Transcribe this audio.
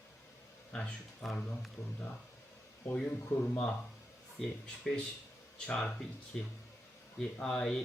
Ha şu, pardon, burada. Oyun kurma 75 çarpı 2.